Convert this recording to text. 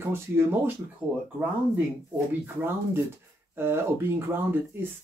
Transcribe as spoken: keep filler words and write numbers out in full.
Comes to your emotional core, grounding or be grounded uh, or being grounded is